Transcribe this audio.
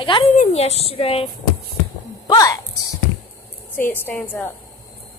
I got it in yesterday, but see, it stands up.